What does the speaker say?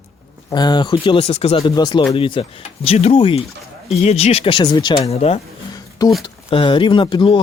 Хотілося сказати два слова, дивіться. G2 і є G-шка ще звичайна, да? Тут рівна підлога.